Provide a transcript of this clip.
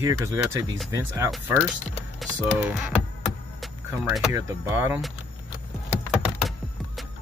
Here, because we gotta take these vents out first. So come right here at the bottom.